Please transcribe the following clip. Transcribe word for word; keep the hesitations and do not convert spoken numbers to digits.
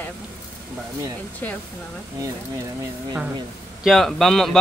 Va, mira. El chef, no. Mira, mira, mira, mira, mira. Ya, vamos, vamos.